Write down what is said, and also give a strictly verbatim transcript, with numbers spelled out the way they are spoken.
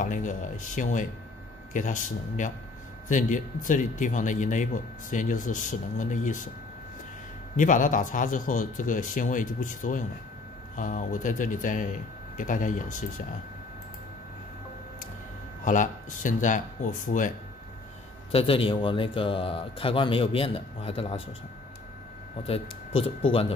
那个限位给它使能掉。这里这里地方的 enable 实际上就是使能的意思。你把它打叉之后，这个限位就不起作用了。啊，我在这里再给大家演示一下啊。好了，现在我复位，在这里我那个开关没有变的，我还在拿手上。我在不不管怎。